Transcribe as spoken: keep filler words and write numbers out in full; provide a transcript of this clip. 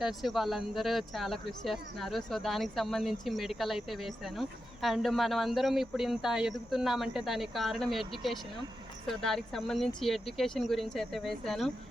వాళ్ళందరూ చాలా కృషి చేస్తున్నారు. సో దానికి సంబంధించి మెడికల్ అయితే వేశాను. అండ్ మనం అందరం ఇప్పుడు ఇంత ఎదుగుతున్నామంటే దానికి కారణం ఎడ్యుకేషన్. సో దానికి సంబంధించి ఎడ్యుకేషన్ గురించి అయితే వేశాను.